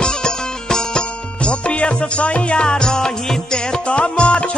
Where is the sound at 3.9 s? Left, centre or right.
Left.